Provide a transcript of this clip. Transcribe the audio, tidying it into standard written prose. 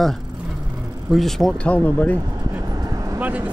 We just won't tell nobody.